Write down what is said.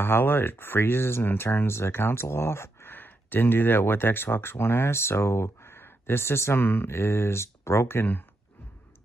Valhalla, it freezes and turns the console off. Didn't do that with Xbox One S, so this system is broken.